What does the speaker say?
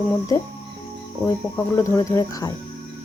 মধ্যে ওই পোকাগুলো ধরে ধরে খায়।